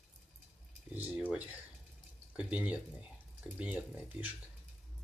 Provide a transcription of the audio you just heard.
Из ее этих кабинетные пишет.